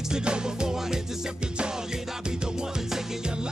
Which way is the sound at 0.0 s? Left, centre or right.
Right.